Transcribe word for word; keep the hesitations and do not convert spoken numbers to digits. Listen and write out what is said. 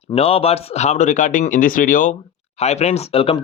No birds harmed recording in this video. Hi friends, welcome.